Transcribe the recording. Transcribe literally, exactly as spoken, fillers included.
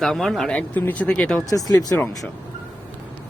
দামান, আর একদম নিচে থেকে এটা হচ্ছে স্লিভসের অংশ।